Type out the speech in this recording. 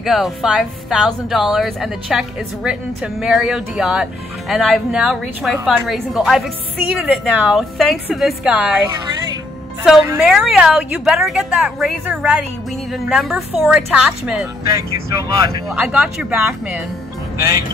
Go, $5,000, and the check is written to Mario Diotte, and I've now reached my fundraising goal. I've exceeded it now, thanks to this guy. So Mario, you better get that razor ready. We need a number 4 attachment. Thank you so much. I got your back, man. Thank